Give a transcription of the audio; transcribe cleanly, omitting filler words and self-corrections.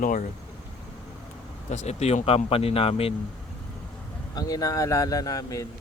Floor. Tapos ito yung company namin. Ang inaalala namin,